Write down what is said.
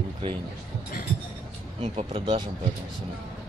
В Украине. Ну, по продажам, по этому всему.